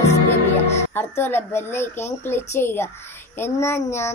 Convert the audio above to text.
Subscribe ചെയ്യുക, അടുത്തുള്ള bell icon click ചെയ്യുക. എന്നാൽ ഞാൻ.